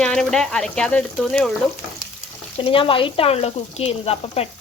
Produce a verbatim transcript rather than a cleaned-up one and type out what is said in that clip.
ഞാനിവിടെ അരയ്ക്കാതെ എടുത്തുന്നേ ഉള്ളൂ. പിന്നെ ഞാൻ വൈകിട്ടാണല്ലോ കുക്ക് ചെയ്യുന്നത്, അപ്പോൾ.